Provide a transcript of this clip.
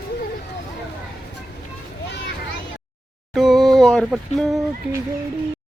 और पतलू की जोड़ी.